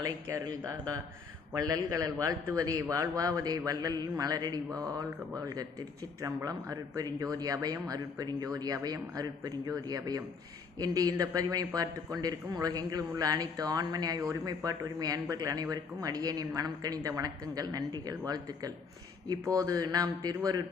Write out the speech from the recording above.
அருள் தாதா வள்ளல்கழல் வாழ்த்துவதே வாழ்வாவதே வள்ளல் மலரடி வாழ்க வாழ்க. திருச்சிற்றம்பலம். அருட்பெருஞ்சோதி அபயம், அருட்பெருஞ்சோதி அபயம், அருட்பெருஞ்சோதி அபயம். இன்று இந்த பதிவினை பார்த்து கொண்டிருக்கும் உலகெங்கிலும் உள்ள அனைத்து ஆண்மனையாய் ஒருமைப்பாட்டு உரிமை அன்பர்கள் அனைவருக்கும் அடியேனின் மனம் கனிந்த வணக்கங்கள், நன்றிகள், வாழ்த்துக்கள். இப்போது நாம் திருவருட்.